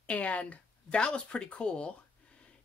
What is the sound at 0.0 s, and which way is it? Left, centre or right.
Speech, left.